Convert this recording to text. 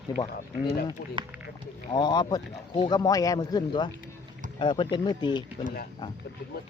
นี่บ่ ครับ นี่แหละผู้ที่ อ๋อ เพิ่นคู่กับหมอแอมื้อคืนตัว เออ เพิ่นเป็นมือตีเพิ่น นั่นแหละ เพิ่นเป็นมือต